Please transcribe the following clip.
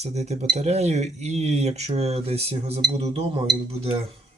Садити батарею, і якщо я десь його забуду вдома, він буде.